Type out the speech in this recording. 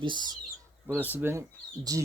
Burası benim.